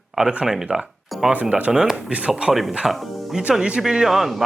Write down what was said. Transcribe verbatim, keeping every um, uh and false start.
아르카나입니다. 반갑습니다. 저는 미스터 파월입니다. 이천이십일 년.